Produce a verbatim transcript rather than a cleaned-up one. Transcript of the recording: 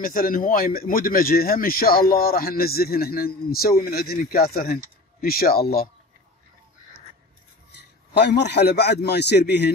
مثلا هواي مدمجه، هم ان شاء الله راح ننزلهن، إحنا نسوي من عندهن نكاثرهن ان شاء الله. هاي مرحلة بعد ما يصير بيهن.